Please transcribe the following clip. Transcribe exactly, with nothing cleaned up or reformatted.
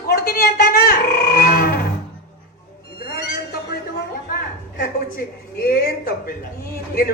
ಕೊಡ್ತೀನಿ ಅಂತಾನ. ಇದ್ರಾಗ ಏನ್ ತಪ್ಪೈತವ? ಹುಚ್ಚಿ, ಏನ್ ತಪ್ಪಿಲ್ಲ. ನಿನ್.